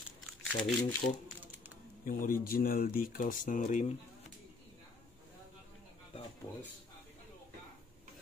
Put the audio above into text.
Sa rim ko, yung original decals ng rim. Tapos,